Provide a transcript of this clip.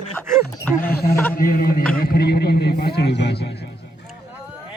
સારા સારા પ્લેયરોને referee ઉપર પાછળ ઊભા છે.